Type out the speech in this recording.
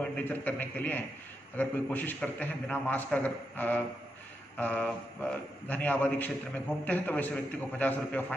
Endanger करने के लिए अगर कोई कोशिश करते हैं, बिना मास्क अगर घनी आबादी क्षेत्र में घूमते हैं, तो वैसे व्यक्ति को 50 रुपये फाइन।